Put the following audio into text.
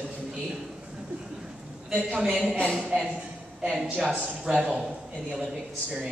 Compete, that come in and just revel in the Olympic experience.